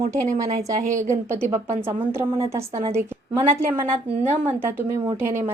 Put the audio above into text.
मोठ्याने म्हणायचं आहे. गणपती बाप्पांचा मंत्र म्हणत असताना देखील मनातल्या मनात न म्हणता तुम्ही मोठ्याने.